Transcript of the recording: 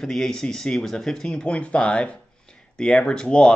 For the ACC was a 15.5. The average loss